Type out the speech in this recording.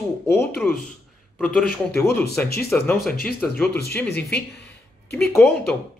Outros produtores de conteúdo, santistas, não santistas, de outros times, enfim, que me contam.